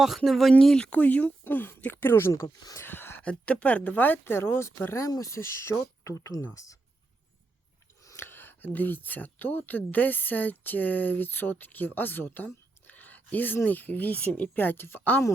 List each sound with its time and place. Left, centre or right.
0.3 s speech: centre
0.9 s speech: left
2.8 s a sound: left
3.2 s speech: left
4.9 s speech: left
8.1 s speech: left
12.9 s a sound: left
13.7 s speech: left